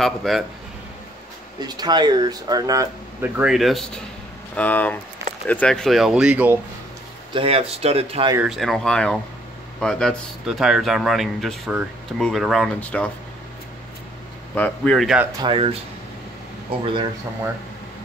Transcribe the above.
Top of that, these tires are not the greatest. It's actually illegal to have studded tires in Ohio, but that's the tires I'm running just for to move it around and stuff. But we already got tires over there somewhere.